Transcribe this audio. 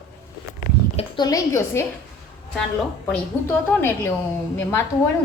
એક તો લઈ ગયો છે ચાંદલો, પણ એ હૂતો હતો ને એટલે મેં માથું વળ્યું.